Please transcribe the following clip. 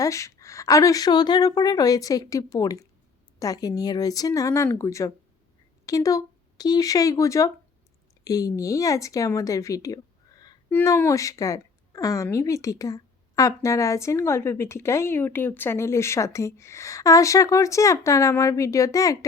আর ওই সৌধের ওপরে রয়েছে একটি পরী, তাকে নিয়ে রয়েছে নানান গুজব। কিন্তু কি সেই গুজব, এই নিয়েই আজকে আমাদের ভিডিও। নমস্কার, আমি বিথিকা, আপনারা আছেন গল্প বিথিকা ইউটিউব চ্যানেলের সাথে। আশা করছি আপনারা আমার ভিডিওতে একটা